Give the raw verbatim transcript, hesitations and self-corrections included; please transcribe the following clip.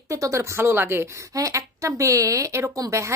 তোদের ভালো লাগে? হ্যাঁ, একটা মেয়ে এরকম বেহায়া।